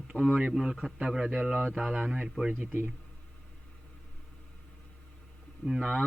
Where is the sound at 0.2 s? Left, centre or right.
Centre; by 1.7 s right.